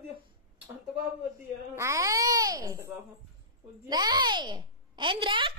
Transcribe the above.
అంత కోపం వద్దు. ఏయ్! అంత కోపం వద్దు. రేయ్! ఏంద్రా?